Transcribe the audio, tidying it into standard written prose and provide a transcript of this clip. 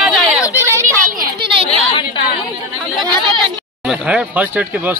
कुछ भी नहीं था, कुछ भी नहीं था। है फर्स्ट एड की व्यवस्था।